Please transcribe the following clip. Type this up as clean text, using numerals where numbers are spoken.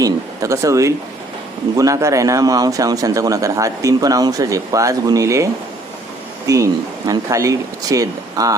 3. तर कसं होईल? गुणाकार आहे ना, मग अंश अंशांचा गुणाकार. हा 3 पण अंशच आहे. 5 गुणिले 3 आणि खाली छेद.